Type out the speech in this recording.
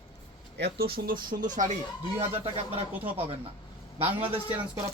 এত সুন্দর সুন্দর শাড়ি 2000 টাকা আপনারা কোথাও পাবেন না। বাংলাদেশ চ্যালেঞ্জ করা।